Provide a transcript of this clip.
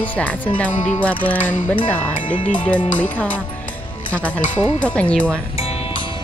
Xã Sơn Đông đi qua bên bến đò để đi đến Mỹ Tho hoặc là thành phố rất là nhiều ạ.